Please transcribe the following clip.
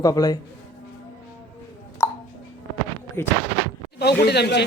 कापलाय. भाऊ कुठे आमचे?